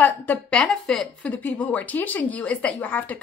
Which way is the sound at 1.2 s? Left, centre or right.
Left.